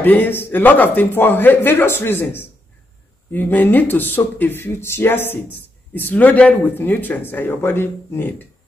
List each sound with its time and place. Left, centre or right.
0.0 s a man's voice: left